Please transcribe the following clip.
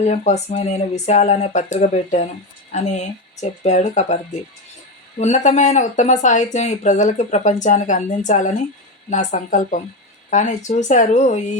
కోసమే నేను విశాల అనే పత్రిక పెట్టాను అని చెప్పాడు కపర్ది. ఉన్నతమైన ఉత్తమ సాహిత్యం ఈ ప్రజలకి, ప్రపంచానికి అందించాలని నా సంకల్పం. కానీ చూశారు, ఈ